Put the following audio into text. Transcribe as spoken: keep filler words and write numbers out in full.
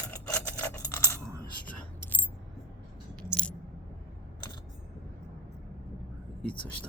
O, jeszcze. I coś tam.